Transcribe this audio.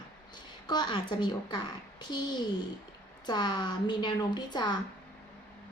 ก็อาจจะมีโอกาสที่จะมีแนวโน้มที่จะ